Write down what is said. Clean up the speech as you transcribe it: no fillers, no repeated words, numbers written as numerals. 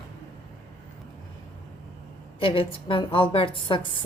Evet, ben Albert saksı.